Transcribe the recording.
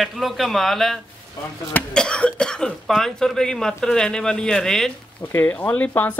Catalogue का माल है, 500 रुपए की मात्र रहने वाली है range. Okay, only 500।